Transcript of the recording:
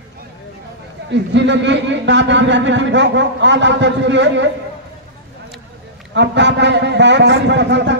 इस जिले की नामी गिरामी टीम को ऑल आउट हो चुकी है। अपने आप में बहुत बड़ी सफलता।